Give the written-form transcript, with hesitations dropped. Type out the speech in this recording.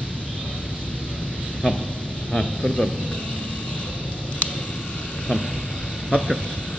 थांब, हां, कर चालू. थांब, हात कर.